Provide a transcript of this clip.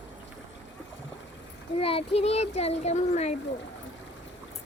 লাঠি নিয়ে জল কেমন মারবো।